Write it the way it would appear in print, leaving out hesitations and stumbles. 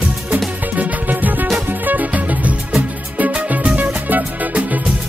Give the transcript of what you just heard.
(no speech)